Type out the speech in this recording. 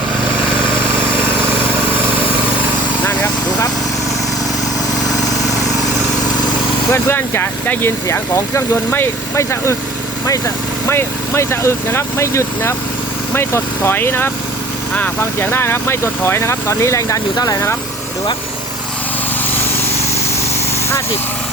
นั่นครับดูครับ เพื่อนๆจะได้ยินเสียงของเครื่องยนต์ไม่สะอึกไม่สะอึกนะครับ ไม่หยุดนะครับ ไม่ถดถอยนะครับ ฟังเสียงได้นะครับ ไม่ถดถอยนะครับ ตอนนี้แรงดันอยู่เท่าไหร่นะครับดูครับ50